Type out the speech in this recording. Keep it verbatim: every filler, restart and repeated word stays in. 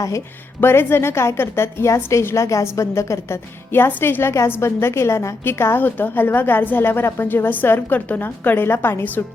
आहे. बरेच जण काय करतात, या स्टेजला गॅस बंद करतात. या स्टेजला गॅस बंद केला ना की काय होतं, हलवा गार झाल्यावर आपण जेव्हा सर्व करतो ना, कडेला पाणी सुटतं.